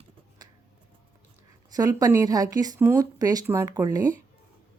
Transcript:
ಸ್ವಲ್ಪ ನೀರು ಹಾಕಿ smooth paste ಮಾಡಿಕೊಳ್ಳಿ.